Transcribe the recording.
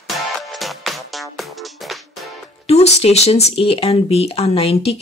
Two stations A and B are 90